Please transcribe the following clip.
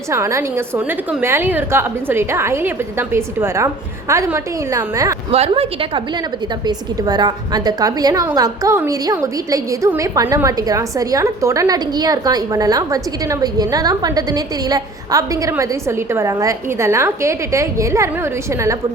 ஆனால் நீங்கள் சொன்னதுக்கு மேலேயும் இருக்கா அப்படின்னு சொல்லிட்டு அயலியை பற்றி தான் பேசிட்டு வரான். அது மட்டும் இல்லாமல் வர்மா கிட்ட கபிலனை பற்றி தான் பேசிக்கிட்டு வரான். அந்த கபிலன் அவங்க அக்காவை மீறி அவங்க வீட்டில் எதுவுமே பண்ண மாட்டேங்கிறான். சரியான தொடநடுங்கியாக இருக்கான். இவனெல்லாம் வச்சுக்கிட்டு நம்ம என்னதான் பண்ணுறதுனே தெரியல அப்படிங்கிற மாதிரி சொல்லிட்டு வராங்க. இதெல்லாம் கேட்டுட்டு எல்லாருமே ஒரு விஷயம் நல்லா புரிஞ்சு.